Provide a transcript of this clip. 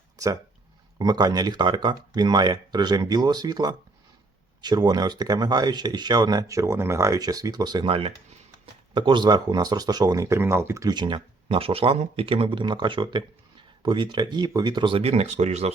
Це вмикання ліхтарика. Він має режим білого світла, червоне ось таке мигаюче і ще одне червоне мигаюче світло сигнальне. Також зверху у нас розташований термінал підключення нашого шлангу, яким ми будемо накачувати повітря, і повітрозабірник, скоріш за